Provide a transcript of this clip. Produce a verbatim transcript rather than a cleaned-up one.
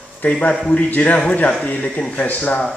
कई बार पूरी जिरह हो जाती है लेकिन फैसला।